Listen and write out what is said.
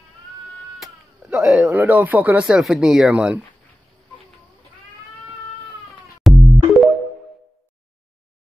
No, hey, unu don't fuck unuself wid mi here, man.